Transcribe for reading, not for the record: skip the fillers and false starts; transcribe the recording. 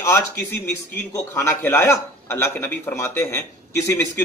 आज किसी मिस्कीन को खाना खिलाया? अल्लाह के नबी फरमाते हैं किसी मिस्कीन।